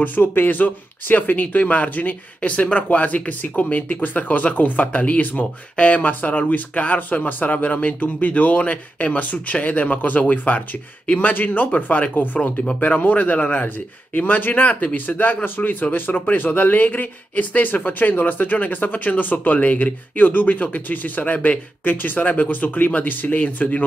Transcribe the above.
Suo peso sia finito ai margini e sembra quasi che si commenti questa cosa con fatalismo. Ma sarà lui scarso, ma sarà veramente un bidone, ma succede, ma cosa vuoi farci? Immagini, non per fare confronti, ma per amore dell'analisi. Immaginatevi se Douglas Luiz lo avessero preso ad Allegri e stesse facendo la stagione che sta facendo sotto Allegri. Io dubito che ci sarebbe questo clima di silenzio, di non